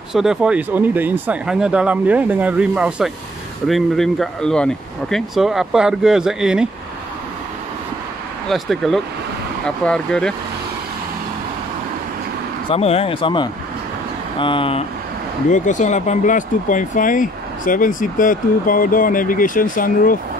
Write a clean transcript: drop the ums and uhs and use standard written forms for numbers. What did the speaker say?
So therefore it's only the inside, hanya dalam dia dengan rim outside, rim kat luar ni. Okay, so apa harga ZA ni? Let's take a look. Apa harga dia? Sama eh, sama. 2018 2.5 7 seater, 2 power door, navigation, sunroof.